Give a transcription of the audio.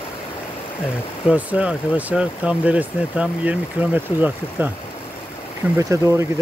Evet, burası arkadaşlar tam deresine tam 20 kilometre uzaklıkta. Kümbet'e doğru giden.